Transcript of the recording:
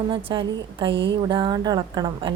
എന്ന് വെച്ചാൽ കൈ വിടാണ്ട് ഇളക്കണം.